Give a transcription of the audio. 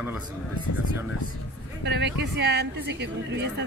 Las investigaciones. ¿Prevé que sea antes de que concluya esta